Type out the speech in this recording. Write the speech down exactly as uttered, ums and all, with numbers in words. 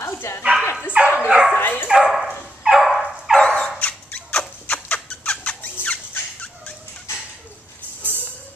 Well done. You got this down to a science.